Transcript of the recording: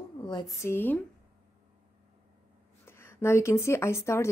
Let's see. Now you can see I started